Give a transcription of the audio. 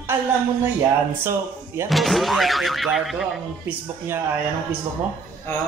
Alam mo na yan. So, yan po si Edgardo. Ang Facebook niya ay, anong Facebook mo?